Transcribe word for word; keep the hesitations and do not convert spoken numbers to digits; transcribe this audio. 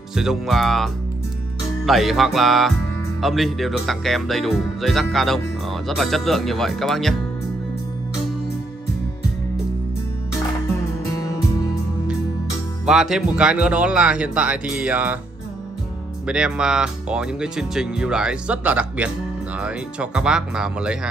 Sử dụng đẩy hoặc là âm ly đều được tặng kèm đầy đủ dây rắc Canon, rất là chất lượng như vậy các bác nhé. Và thêm một cái nữa đó là hiện tại thì bên em có những cái chương trình ưu đãi rất là đặc biệt đấy, cho các bác nào mà lấy hàng.